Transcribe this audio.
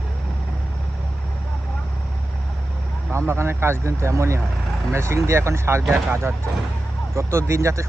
পাম বাগানের কাজ কিন্তু এমনই হয়, মেশিন দিয়ে এখন সার দেওয়ার কাজ হচ্ছে। যত দিন যাচ্ছে।